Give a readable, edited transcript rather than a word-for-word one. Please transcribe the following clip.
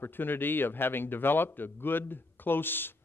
Opportunity of having developed a good, close